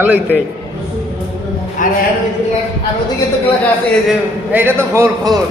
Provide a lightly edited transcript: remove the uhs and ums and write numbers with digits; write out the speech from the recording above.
ভালোই তো। আর ওদিকে তো গ্লাস আছে, এই যে এইটা তো 4 4।